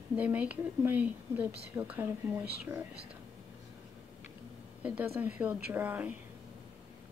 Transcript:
They make my lips feel kind of moisturized. It doesn't feel dry.